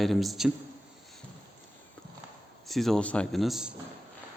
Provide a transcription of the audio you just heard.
Dairemiz için. Siz olsaydınız.